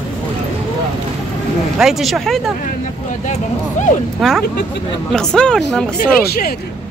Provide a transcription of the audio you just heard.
بغيتي شي وحيده؟ ناكلوها دابا مغسول. ها مغسول، ما مغسول.